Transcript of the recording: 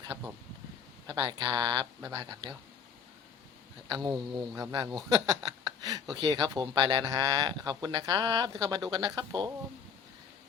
ครับผม บ๊ายบายครับบ๊ายบายกันเดี๋ยว อ่ะงงงงครับหน้างง โอเคครับผมไปแล้วนะฮะ ขอบคุณนะครับที่เข้ามาดูกันนะครับผม